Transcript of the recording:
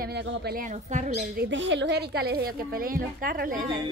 Mira cómo pelean los carros, le dije, déjelo, Erika, le dije yo que peleen los carros, le dije.